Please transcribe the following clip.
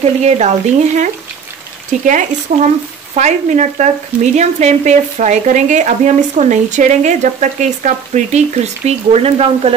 के लिए डाल दिए हैं, ठीक है। इसको हम 5 मिनट तक मीडियम फ्लेम पे फ्राई करेंगे। अभी हम इसको नहीं छेड़ेंगे जब तक कि इसका pretty crispy golden brown colour।